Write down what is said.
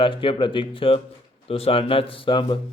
રાષ્ટ્રીય પ્રતીક છે? તો સારનાથ સ્તંભ.